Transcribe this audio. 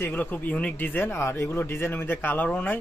এগুলো খুব unique design, আর এগুলো ডিজাইনের মধ্যে কালারও নাই।